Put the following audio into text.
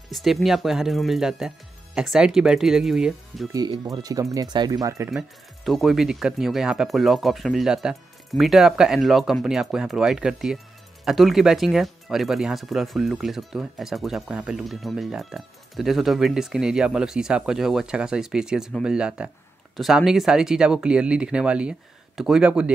Stepney आपको यहाँ देखने को मिल जाता है। एक्साइड की बैटरी लगी हुई है, जो कि एक बहुत अच्छी कंपनी है एक्साइड भी मार्केट में, तो कोई भी दिक्कत नहीं होगा। यहाँ पे आपको लॉक का ऑप्शन मिल जाता है। मीटर आपका एनालॉग कंपनी आपको यहाँ प्रोवाइड करती है। अतुल की बैचिंग है और एक बार यहाँ से पूरा फुल लुक ले सकते हो, ऐसा कुछ आपको यहाँ पे लुक देखने को मिल जाता है। तो देख सकते हो wind screen area, मतलब शीशा आपका जो है वो अच्छा खासा स्पेशियस देखने को मिल जाता है। तो सामने की सारी चीज़ आपको क्लियरली दिखने वाली है, तो कोई भी आपको।